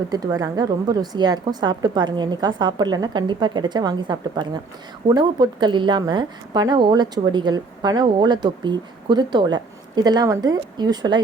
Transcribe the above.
விற்றுட்டு வராங்க. ரொம்ப ருசியாக இருக்கும். சாப்பிட்டு பாருங்கள். என்றைக்கா சாப்பிட்லன்னா கண்டிப்பாக கிடைச்சா வாங்கி சாப்பிட்டு பாருங்கள். உணவுப் பொருட்கள் இல்லாமல் பனை ஓலைச்சுவடிகள், பனை ஓலை தொப்பி, குருத்தோலை இதெல்லாம் வந்து யூஸ்வலாக.